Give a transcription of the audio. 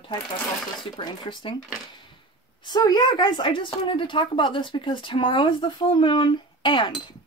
Type. That's also super interesting. So yeah, guys, I just wanted to talk about this because tomorrow is the full moon, and